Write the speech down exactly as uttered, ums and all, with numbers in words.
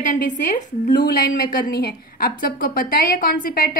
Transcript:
Pattern भी सिर्फ blue line में करनी है। आप सबको पता है ये कौन सी पैटर्न।